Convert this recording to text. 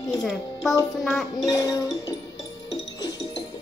These are both not new.